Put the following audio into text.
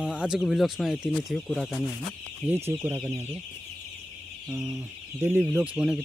आजको भ्लग्समा यति नै थियो कुराकानी हैन, यही थियो कुराकानीहरू। डेली भ्लग्स बनेको।